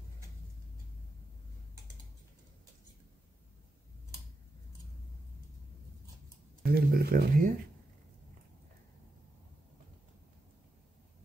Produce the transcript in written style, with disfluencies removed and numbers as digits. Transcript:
A little bit of blue on here.